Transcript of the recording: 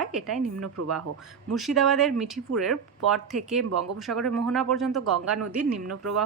এটাই নিম্নপ্রবাহ। মুর্শিদাবাদের মিঠিপুরের পর থেকে বঙ্গোপসাগরের মোহনা পর্যন্ত গঙ্গা নদীর নিম্নপ্রবাহ।